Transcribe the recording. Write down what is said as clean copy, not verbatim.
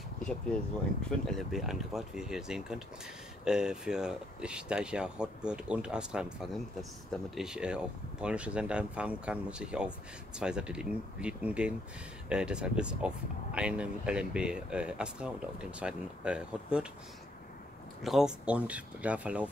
Ich habe hier so ein Twin LNB angebracht, wie ihr hier sehen könnt. Da ich ja Hotbird und Astra empfange, damit ich auch polnische Sender empfangen kann, muss ich auf zwei Satelliten gehen. Deshalb ist auf einem LNB Astra und auf dem zweiten Hotbird drauf und da verlaufe